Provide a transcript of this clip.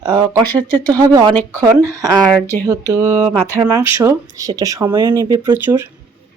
কষাতে তো হবে অনেকক্ষণ, আর যেহেতু মাথার মাংস সেটা সময়ও নেবে প্রচুর।